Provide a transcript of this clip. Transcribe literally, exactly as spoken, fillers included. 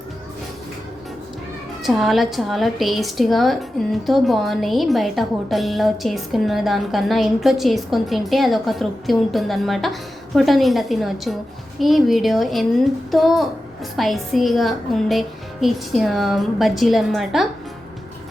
చాలా చాలా టేస్టీగా ఎంతో బాగున్నాయి. బయట హోటల్లో చేసుకున్న దానికన్నా ఇంట్లో చేసుకొని తింటే అదొక తృప్తి ఉంటుందన్నమాట. పొట్ట నిండా తినవచ్చు. ఈ వీడియో ఎంతో స్పైసీగా ఉండే ఈ బజ్జీలు అనమాట.